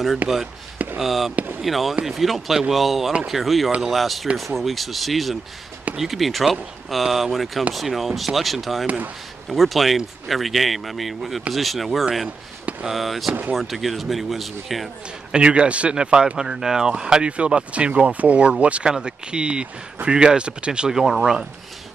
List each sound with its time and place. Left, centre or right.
0.2 s speech: right
0.9 s speech: centre
8.8 s speech: right
9.5 s speech: centre
13.3 s speech: right
13.6 s speech: centre
15.3 s speech: right
20.9 s speech: centre